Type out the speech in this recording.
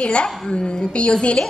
ഉള്ള PUCയിൽ.